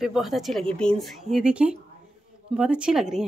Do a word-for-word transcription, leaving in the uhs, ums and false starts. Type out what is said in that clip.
बहुत अच्छी लगी बीन्स, ये देखिए बहुत अच्छी लग रही है।